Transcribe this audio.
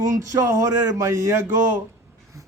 কোন শহরের মাইয়া গো?